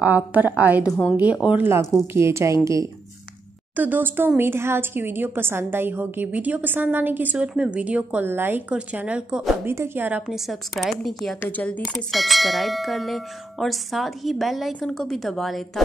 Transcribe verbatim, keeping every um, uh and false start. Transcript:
आप पर आयद होंगे और लागू किए जाएंगे। तो दोस्तों, उम्मीद है आज की वीडियो पसंद आई होगी। वीडियो पसंद आने की सूरत में वीडियो को लाइक और चैनल को अभी तक यार आपने सब्सक्राइब नहीं किया तो जल्दी से सब्सक्राइब कर लें और साथ ही बेल आइकन को भी दबा लें।